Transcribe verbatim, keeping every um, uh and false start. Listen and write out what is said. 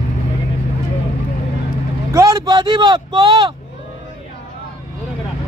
Ganpati Bappa.